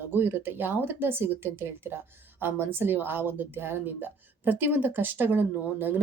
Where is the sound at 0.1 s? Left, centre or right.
Right.